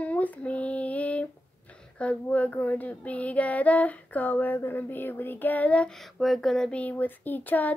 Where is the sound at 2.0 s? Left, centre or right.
Left.